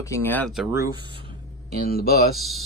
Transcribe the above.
Looking at the roof in the bus.